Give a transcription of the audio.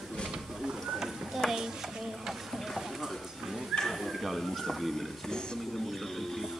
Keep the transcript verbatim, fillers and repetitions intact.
Toi yksi Mikä oli musta viimeinen siirto, minkä musta teki?